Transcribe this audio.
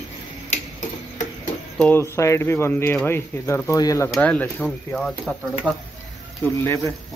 तो उस साइड भी बन रही है भाई। इधर तो ये लग रहा है लहसुन प्याज का तड़का चूल्हे पे।